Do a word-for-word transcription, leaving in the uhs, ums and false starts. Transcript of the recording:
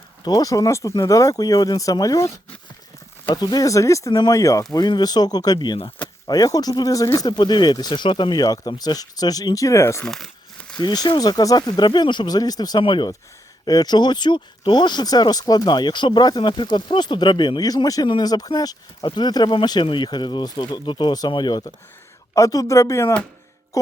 Того, що у нас тут недалеко є один самоліт, а туди залізти нема як, бо він високо кабіна. А я хочу туди залізти подивитися, що там і як там. Це ж, це ж інтересно. І вирішив заказати драбину, щоб залізти в самоліт. Е, Чого цю? Того, що це розкладна. Якщо брати, наприклад, просто драбину, її ж в машину не запхнеш, а туди треба машину їхати до, до, до того самольота. А тут драбина.